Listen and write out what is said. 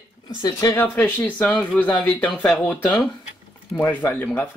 C'est très rafraîchissant, je vous invite à en faire autant. Moi, je vais aller me rafraîchir.